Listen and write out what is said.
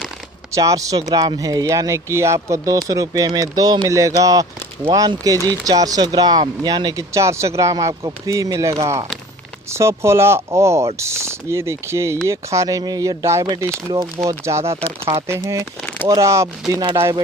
400 ग्राम है, यानी कि आपको 200 रुपये में दो मिलेगा। 1 kg 400 ग्राम, यानी कि 400 ग्राम आपको फ्री मिलेगा। सफोला ओट्स, ये देखिए, ये खाने में ये डायबिटीज़ लोग बहुत ज़्यादातर खाते हैं और आप बिना डायबिटीज।